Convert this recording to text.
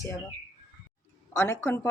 আবার অনেকক্ষণ পর।